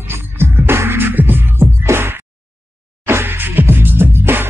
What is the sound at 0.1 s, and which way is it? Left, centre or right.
Music, right.